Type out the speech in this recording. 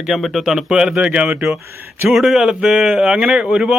വെക്കാൻ പറ്റുമോ, തണുപ്പ് കാലത്ത് വെക്കാൻ പറ്റുമോ, ചൂട് കാലത്ത്, അങ്ങനെ ഒരുപാട്.